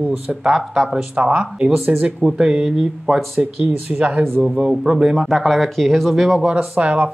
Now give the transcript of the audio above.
setup, tá, para instalar. Aí você executa ele, pode ser que isso já resolva o problema da colega que resolveu, agora só ela.